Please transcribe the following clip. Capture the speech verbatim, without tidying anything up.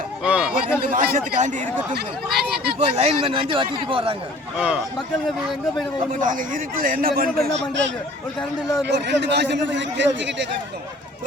ஆ. ஒரு ரெண்டு மாசத்துக்காண்டி இருக்கட்டும். இப்போ லைன்மேன் வந்து வட்டிட்டு போறாங்க. ஆ. மக்களுங்க இப்ப எங்க போய் நம்ம அப்ப நாங்க இருட்டுல என்ன பண்றது? என்ன பண்றது? ஒரு கரண்ட் இல்ல. ஒரு ரெண்டு மாசம் கெஞ்சிக்கிட்டே கிடந்தோம்.